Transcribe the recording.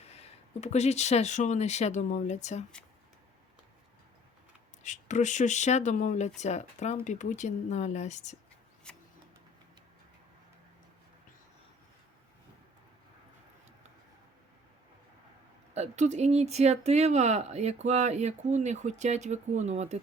Ну, покажіть ще, що вони ще домовляться. Про що ще домовляться Трамп і Путін на Алясці? Тут ініціатива, яку не хочуть виконувати.